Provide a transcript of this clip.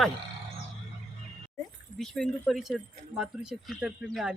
नाही. विश्व हिंदू परिषद मातृशक्तीतर्फे मी आले.